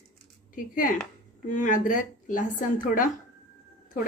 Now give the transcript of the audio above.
ठीक है। अदरक लहसुन थोड़ा थोड़ा।